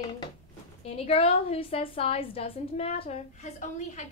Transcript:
Any girl who says size doesn't matter has only had